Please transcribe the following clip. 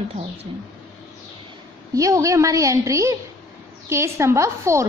1000। ये हो गई हमारी entry case number 4।